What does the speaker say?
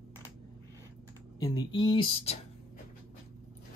In the East.